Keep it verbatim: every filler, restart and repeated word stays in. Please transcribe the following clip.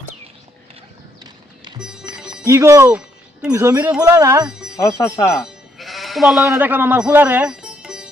কি গো, তুমি জমিরে ফুলা না? হ চাচা। তোমার লগে না দেখলাম আমার ফুলারে।